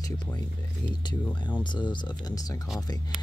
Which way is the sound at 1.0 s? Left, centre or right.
Centre.